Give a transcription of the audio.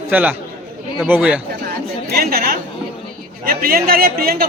चला तर बघूया. प्रियंका ना? ए प्रियंका रे, प्रियंका.